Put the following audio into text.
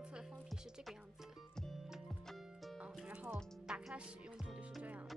册的封皮是这个样子的，然后打开来使用之后就是这样。